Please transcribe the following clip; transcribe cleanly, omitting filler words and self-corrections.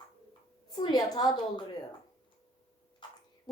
Full yatağı dolduruyorum.